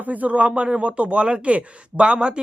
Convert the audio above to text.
মুস্তাফিজুর রহমানের মতো বলারকে বাম হাতি।